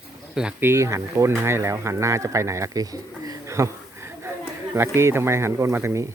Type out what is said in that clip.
ลักกี้หันก้นให้แล้วหันหน้าจะไปไหนลักกี้ ลักกี้ทำไมหันก้นมาทางนี้?